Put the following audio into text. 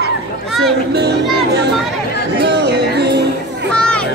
I said, remember when I love you.